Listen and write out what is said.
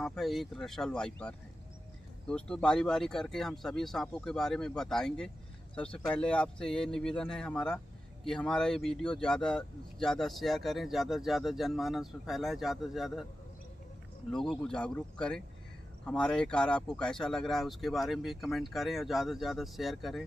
सांप है, एक रसल वाइपर है। दोस्तों बारी बारी करके हम सभी सांपों के बारे में बताएंगे। सबसे पहले आपसे ये निवेदन है हमारा कि हमारा ये वीडियो ज़्यादा से ज़्यादा शेयर करें, ज़्यादा से ज़्यादा जनमानस में फैलाएं, ज़्यादा से ज़्यादा लोगों को जागरूक करें। हमारा ये कार्य आपको कैसा लग रहा है उसके बारे में भी कमेंट करें और ज़्यादा से ज़्यादा शेयर करें।